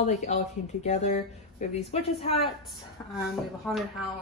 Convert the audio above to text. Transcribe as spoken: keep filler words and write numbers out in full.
They all came together. We have these witches hats. Um, we have a haunted house.